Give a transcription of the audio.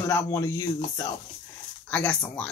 That I want to use. So I got some.